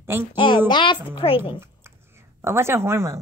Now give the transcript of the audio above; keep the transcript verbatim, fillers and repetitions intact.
Thank you. And that's the craving. But what's a hormone?